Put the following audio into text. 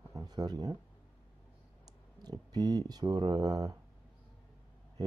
On fait rien. Et puis sur